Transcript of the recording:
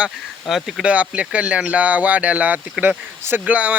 तिकडं आपल्या कल्याणला, वाड्याला, तिकडं सगळं.